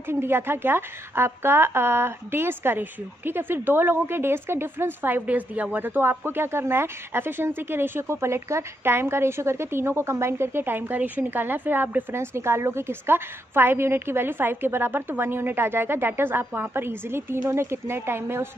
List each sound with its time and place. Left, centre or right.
0.1 s a woman's voice: right